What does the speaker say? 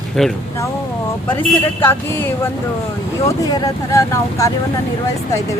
ಹೇಳಿ. ನಾವು ಪರಿಸರಕ್ಕಾಗಿ ಒಂದು ಯೋಧೆಯರ ಥರ ನಾವು ಕಾರ್ಯವನ್ನು ನಿರ್ವಹಿಸ್ತಾ ಇದ್ದೇವೆ.